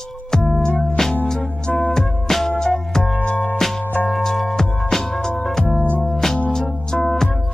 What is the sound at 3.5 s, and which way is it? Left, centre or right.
Music, centre.